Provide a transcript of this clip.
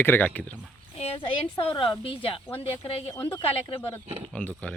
ಎಕರೆಗೆ ಹಾಕಿದ್ರಮ್ಮ? 8,000 ಬೀಜ ಒಂದು ಎಕರೆಗೆ, 1.25 ಎಕರೆ ಬರುತ್ತೆ. 1.25.